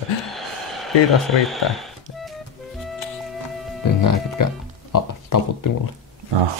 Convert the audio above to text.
Kiitos, riittää. Nyt nää, ketkä taputti mulle. Ah.